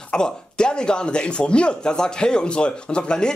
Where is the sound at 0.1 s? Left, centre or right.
Left.